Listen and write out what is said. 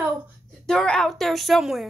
They're out there somewhere.